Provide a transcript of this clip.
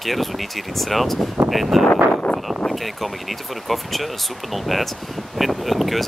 Zo niet hier in het strand. En voilà, dan kan je komen genieten voor een koffietje, een soep, een ontbijt en een keuze.